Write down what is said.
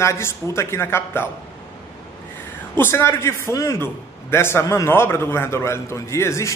A disputa aqui na capital. O cenário de fundo dessa manobra do governador Wellington Dias.